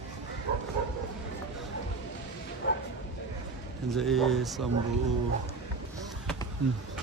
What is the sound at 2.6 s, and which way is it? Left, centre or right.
Bow-wow, left.